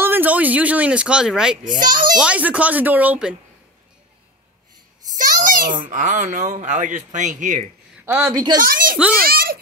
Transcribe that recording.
Sullivan's always usually in his closet, right? Yeah. Why is the closet door open? Sully! I don't know. I was just playing here. Because Bonnie's dead.